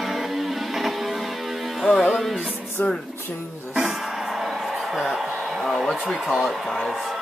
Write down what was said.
Alright, let me just sort of change this crap. What should we call it, guys?